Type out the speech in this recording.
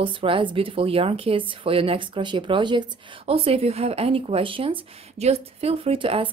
Threads, beautiful yarn kits for your next crochet projects. Also, if you have any questions, just feel free to ask.